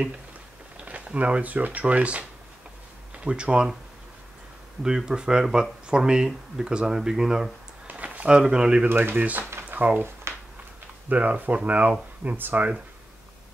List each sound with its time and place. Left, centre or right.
0.8 s speech: right
3.3 s speech: centre
4.8 s speech: centre
7.8 s a sound: right
8.3 s speech: centre
8.8 s speech: right
10.3 s a sound: right
11.1 s speech: right